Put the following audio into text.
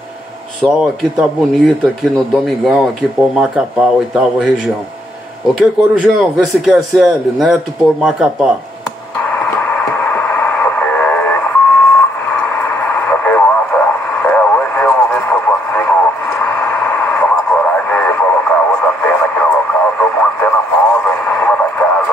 Sol aqui tá bonito aqui no domingão, aqui por Macapá, oitava região. Ok, Corujão, VCQSL, Neto por Macapá. Ok, moça. Hoje eu vou ver se eu consigo tomar coragem e colocar outra antena aqui no local. Tô com uma antena móvel em cima da casa.